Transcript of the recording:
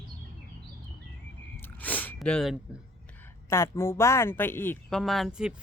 เดิน ตัดหมู่บ้านไปอีกประมาณ10